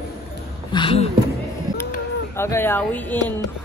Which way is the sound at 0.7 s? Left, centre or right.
Centre.